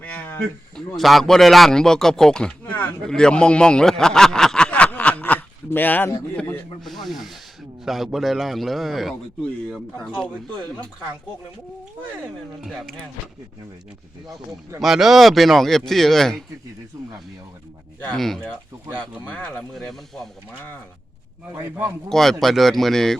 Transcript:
สากบ่ได้ล้างบ่กับครกน่ะ เหลี่ยมม่องๆ เลย แม่น มันเป็นว่าอย่างนั้น สากบ่ได้ล้างเลย เข้าไปตุ้ย เข้าไปตุ้ยน้ำขางโคกเลย โอ้ย แม่นมันแซ่บแฮง เฮ็ดจังได๋จังสิได้ซุ่ม มาเด้อพี่น้องเอฟซีเอ้ย จังสิได้ซุ่มลาบเหนียวกันบัดนี้ อยากแล้ว อยากก็มาละ มื้อใดมันพร้อมก็มาละ ไปพร้อม ก้อยปลาเดิดมื้อนี้